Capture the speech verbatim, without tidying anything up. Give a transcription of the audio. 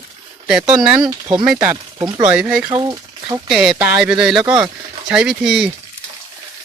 แต่ต้นนั้นผมไม่ตัดผมปล่อยให้เขาเขาแก่ตายไปเลย แล้วก็ใช้วิธี